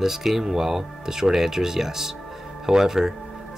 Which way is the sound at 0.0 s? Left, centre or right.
Centre.